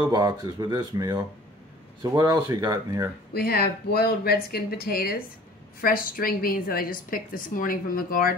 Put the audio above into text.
Boxes with this meal. So what else you got in here? We have boiled redskin potatoes, fresh string beans that I just picked this morning from the garden.